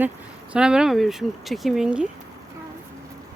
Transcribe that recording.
Sana veremem, şimdi çekeyim yengi.